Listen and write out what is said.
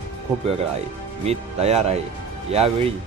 खूप वेगळा आहे. मी तयार आहे. यावेळी.